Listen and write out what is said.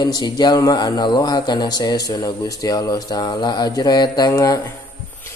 Si jalma anallaha kana saestuna Gusti Allah Taala ajra eta.